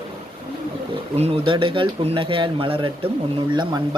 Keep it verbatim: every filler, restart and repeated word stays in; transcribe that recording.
Okay. உன் உதடுகள் புன்னகையால் மலரட்டும், உன் உள்ளம் அன்பா.